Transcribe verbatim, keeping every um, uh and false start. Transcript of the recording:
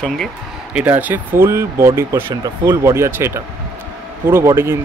সঙ্গে এটা আছে ফুল বডি পোর্শনটা, ফুল বডি আছে এটা, পুরো বডি কিন্তু।